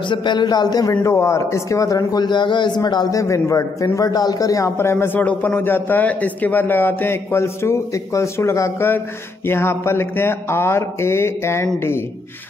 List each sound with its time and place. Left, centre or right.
0.1 s speech: left
1.0 s speech: left
2.1 s speech: left
2.8 s speech: left
3.2 s a man's voice: left
4.7 s a man's voice: left